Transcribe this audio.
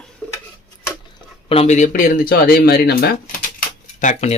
இப்போ நம்ம இது எப்படி இருந்துச்சோ அதே மாதிரி நம்ம பேக் பண்ணி.